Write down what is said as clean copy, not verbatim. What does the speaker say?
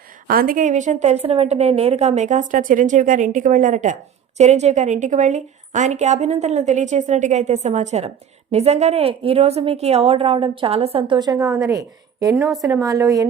అందుకే ఈ విషయం తెలిసిన వెంటనే నేరుగా మెగాస్టార్ చిరంజీవి గారి ఇంటికి వెళ్లారట. చిరంజీవి గారి ఇంటికి వెళ్ళి ఆయనకి అభినందనలు తెలియజేసినట్టుగా అయితే సమాచారం. నిజంగానే ఈ రోజు మీకు ఈ అవార్డు రావడం చాలా సంతోషంగా ఉందని, ఎన్నో సినిమాల్లో